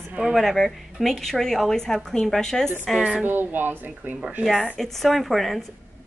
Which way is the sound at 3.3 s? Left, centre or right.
Right.